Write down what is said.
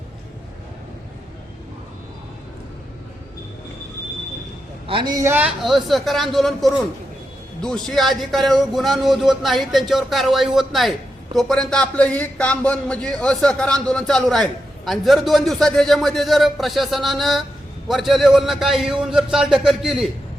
आणि ह्या असहकार आंदोलन करून दोषी अधिकाऱ्यावर गुन्हा नोंद होत नाही, त्यांच्यावर कारवाई होत नाही, तोपर्यंत आपलं ही काम बंद म्हणजे असहकार आंदोलन चालू राहील. आणि जर 2 दिवसात ह्याच्यामध्ये जर प्रशासनानं वरच्या लेवलनं काय येऊन जर चालढकल केली.